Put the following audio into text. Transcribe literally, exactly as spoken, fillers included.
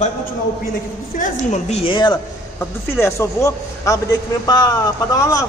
Vai continuar o pino aqui, tudo filezinho, mano. Biela, tá tudo filé. Só vou abrir aqui mesmo pra, pra dar uma lavada.